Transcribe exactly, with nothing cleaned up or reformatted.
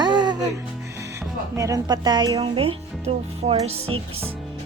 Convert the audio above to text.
Meron pa tayong be two, four, six,